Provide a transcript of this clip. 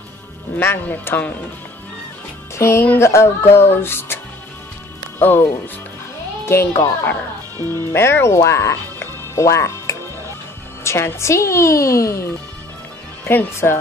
Magneton, King of Ghost, O's, Gengar, Marowak, Whack, Chansey, Pinsir.